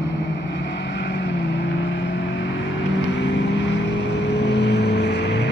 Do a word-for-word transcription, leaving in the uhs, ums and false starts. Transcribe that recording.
(no speech)